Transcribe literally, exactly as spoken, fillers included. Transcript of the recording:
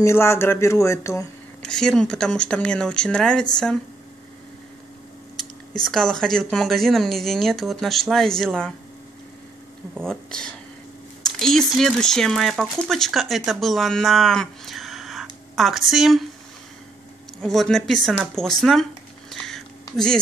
Милагро беру эту фирму, потому что мне она очень нравится. Искала, ходила по магазинам, нигде нет. Вот нашла и взяла. Вот. И следующая моя покупочка, это была на акции. Вот написано постно. Здесь.